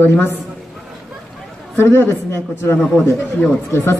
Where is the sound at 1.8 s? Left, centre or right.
Left.